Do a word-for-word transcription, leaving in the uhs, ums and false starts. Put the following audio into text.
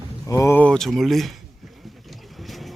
어, 저 멀리.